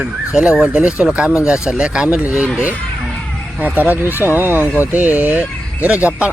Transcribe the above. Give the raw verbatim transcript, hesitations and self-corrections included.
సరే, వాళ్ళు తెలిస్తే వాళ్ళు కామెంట్ చేస్తారులే, కామెంట్లు చేయండి. ఆ తర్వాత విషయం ఇంకోటి ఈరోజు చెప్పాలి.